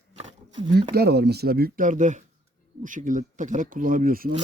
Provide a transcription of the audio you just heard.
Büyükler var mesela. Büyükler de bu şekilde takarak kullanabiliyorsun ama